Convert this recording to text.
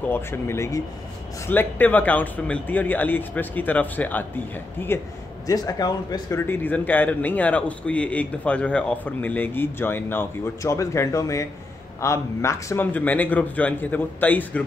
Option मिलेगी, selective accounts पे मिलती है और ये अली एक्सप्रेस की तरफ से आती है, ठीक है। जिस अकाउंट पे सिक्योरिटी रीज़न का एरर नहीं आ रहा उसको ये एक दफ़ा जो है ऑफर मिलेगी ज्वाइन now की। वो 24 घंटों में आप मैक्सिमम जो मैंने ग्रुप्स ज्वाइन किए थे वो 23 ग्रुप।